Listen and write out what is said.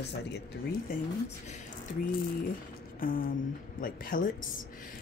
Decided to get three things, three like pellets.